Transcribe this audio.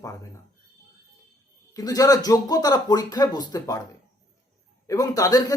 পারবে না। কিন্তু যারা যোগ্য তারা পরীক্ষায় বসতে পারবে এবং তাদের ক্ষেত্রে।